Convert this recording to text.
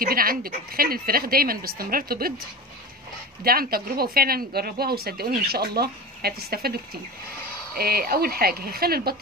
كبير عندك وبتخلي الفراخ دايما باستمرار تبيض. ده عن تجربه وفعلا جربوها وصدقوني ان شاء الله هتستفادوا كتير. أول حاجة هيخلي البط.